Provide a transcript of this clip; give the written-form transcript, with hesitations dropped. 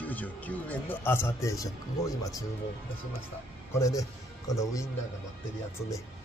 99円の朝定食を今注文いたしました。これね、このウインナーが乗ってるやつね。